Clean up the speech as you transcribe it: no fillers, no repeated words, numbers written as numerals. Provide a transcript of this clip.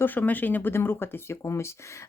То, що ми ще й не будемо рухатись в якомусь.